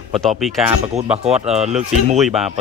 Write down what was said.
បន្ទាប់ពីការប្រកួតរបស់គាត់លើកទី1បាទ។